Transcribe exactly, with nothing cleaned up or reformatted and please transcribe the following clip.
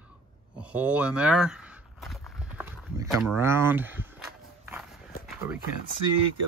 A hole in there. Let me come around. Probably can't see. Get